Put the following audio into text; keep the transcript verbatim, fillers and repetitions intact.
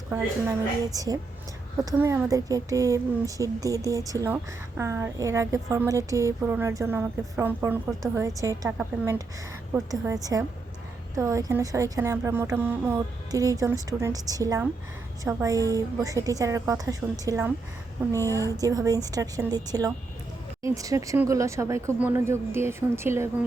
করার জন্য আমি গিয়েছি। প্রথমে আমাদেরকে একটি শিট দিয়ে দিয়েছিল, আর এর আগে ফর্মালিটি পূরণের জন্য আমাকে ফর্ম পূরণ করতে হয়েছে, টাকা পেমেন্ট করতে হয়েছে। তো এখানে এখানে আমরা মোটামুটি তিরিশ জন স্টুডেন্ট ছিলাম। সবাই বসে টিচারের কথা শুনছিলাম, উনি যেভাবে ইনস্ট্রাকশন দিচ্ছিল। ইনস্ট্রাকশনগুলো সবাই খুব মনোযোগ দিয়ে শুনছিল এবং।